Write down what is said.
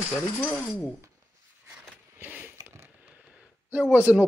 Gotta grow. There was an